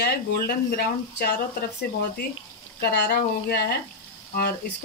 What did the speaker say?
Golden brown चारों तरफ से बहुत ही करारा हो गया है और इसको।